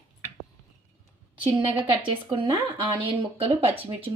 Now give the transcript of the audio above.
చిన్నగా కట్ చేసుకున్న ఆనియన్ ముక్కలు, పచ్చిమిర్చి.